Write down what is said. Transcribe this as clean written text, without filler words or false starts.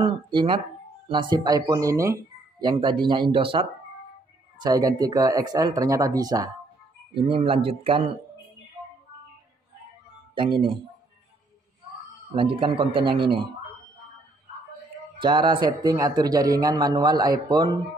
Ingat nasib iPhone ini yang tadinya Indosat saya ganti ke XL, ternyata bisa. Ini melanjutkan yang ini, melanjutkan konten yang ini. Cara setting atur jaringan manual iPhone.